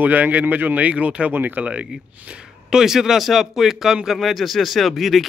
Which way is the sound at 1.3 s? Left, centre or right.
Right.